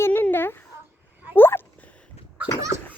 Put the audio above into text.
In there. What?